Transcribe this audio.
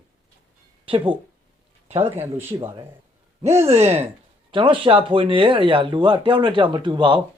ဖြစ်ဖို့ဘုရားသခင်အလိုရှိပါတယ်။နေ့စဉ်ကျွန်တော်ရှာဖွေနေတဲ့အရာလူကတယောက်နဲ့တယောက်မတူပါဘူး။